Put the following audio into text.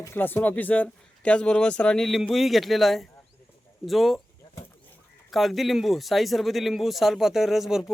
Class 1 officer. त्याचबरोबर सरांनी लिंबूही घेतलेला आहे, जो कागदी लिंबू, साई सरबती लिंबू, सालपातळ, रस भरपूर.